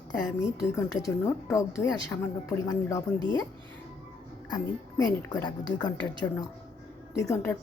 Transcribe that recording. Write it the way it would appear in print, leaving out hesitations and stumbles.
তাই আমি 2 ঘন্টার জন্য টক দই আর সামান্য পরিমাণ লবণ দিয়ে আমি ম্যারিনেট করে রাখবো 2 ঘন্টার জন্য। 2 ঘন্টার।